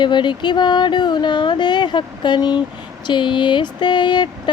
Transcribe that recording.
ఎవడికి వాడు నాదే హక్కని చెయ్యేస్తే ఎట్ట?